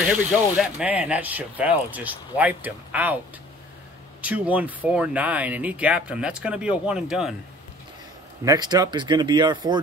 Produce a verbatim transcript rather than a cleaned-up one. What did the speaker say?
Here we go. That man, that Chevelle just wiped him out. two one four nine, and he gapped him. That's gonna be a one and done. Next up is gonna be our four.